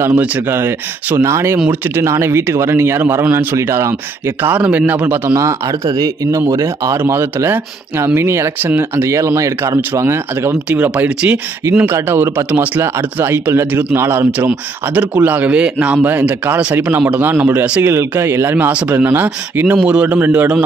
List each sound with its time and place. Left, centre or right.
0.0 s speech: right
4.4 s speech: right
5.3 s speech: right
7.0 s speech: right
10.7 s speech: centre
11.9 s speech: right
17.8 s speech: right
18.7 s speech: centre